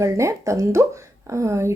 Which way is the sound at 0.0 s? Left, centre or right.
Right.